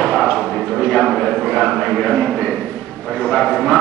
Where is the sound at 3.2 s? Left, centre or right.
Centre.